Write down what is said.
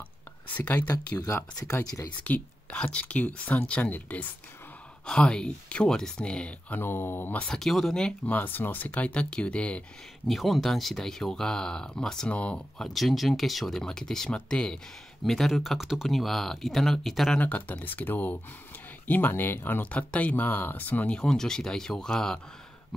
世界卓球が世界一大好き893チャンネルです。はい。今日はですね、先ほどね、その世界卓球で日本男子代表が、その準々決勝で負けてしまって、メダル獲得には至らなかったんですけど、今ね、たった今、その日本女子代表が、